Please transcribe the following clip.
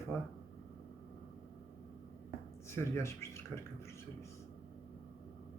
Defa seri açmıştır, karikatür serisi.